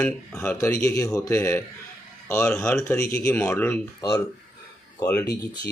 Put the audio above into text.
हर तरीके के होते हैं और हर तरीके के मॉडल और क्वालिटी की चीज़।